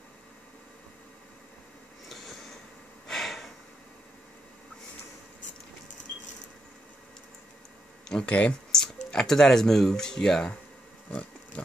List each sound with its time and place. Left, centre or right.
2.0 s a sound: centre
8.1 s speech: centre
8.7 s speech: centre
11.1 s pig: left